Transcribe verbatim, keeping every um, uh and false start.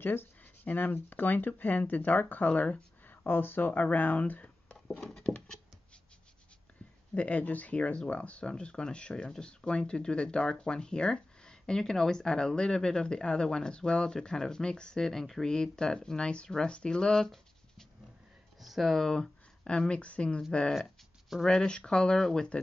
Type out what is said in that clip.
And I'm going to paint the dark color also around the edges here as well. So I'm just gonna show you. I'm just going to do the dark one here, and you can always add a little bit of the other one as well to kind of mix it and create that nice rusty look. So I'm mixing the reddish color with the